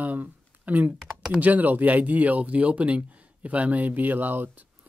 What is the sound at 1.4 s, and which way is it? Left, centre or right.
Speech, right.